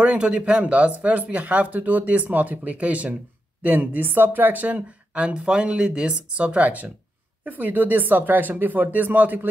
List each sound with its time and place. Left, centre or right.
0.0 s speech: right
4.7 s speech: right
7.4 s speech: right